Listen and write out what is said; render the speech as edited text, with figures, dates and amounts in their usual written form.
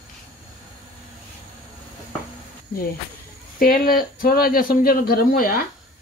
جی۔ تیل تھوڑا جیہا سمجھو گرم ہویا۔